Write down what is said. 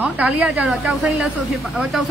နော်ဒါလေးကကြတော့ကြောက်စိမ့်လက်စွပ်ဖြစ်ပါကြောက်။